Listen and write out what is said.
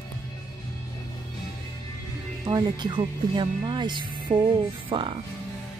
Olha que roupinha mais fofa.